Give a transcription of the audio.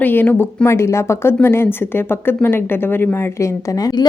ಏನು ಬುಕ್ ಮಾಡಿಲ್ಲ, ಪಕ್ಕದ ಮನೆ ಅನ್ಸುತ್ತೆ, ಪಕ್ಕದ ಮನೆಗೆ ಡೆಲಿವರಿ ಮಾಡ್ರಿ ಅಂತಾನೆ. ಇಲ್ಲ.